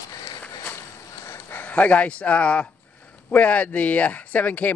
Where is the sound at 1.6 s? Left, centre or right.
Left.